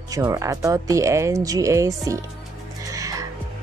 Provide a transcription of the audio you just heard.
Atau TNGA-C.